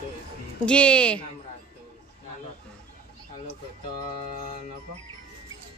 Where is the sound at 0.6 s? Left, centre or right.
Centre.